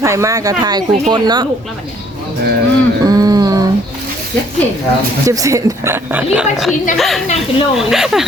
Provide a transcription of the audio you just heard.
ไผมาก็ถ่ายคู่คนเนาะ ลูกแล้วบัดเนี่ย เจ็บเส้น เจ็บเส้น รีบมาชิ้นนะให้นางเป็นโลเลย